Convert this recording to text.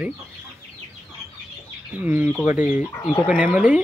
ఇంకొక నెమలి.